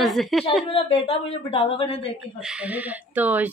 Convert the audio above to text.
शायद मेरा बेटा मुझे बटावा बने देख के हंस पड़ेगा। तो।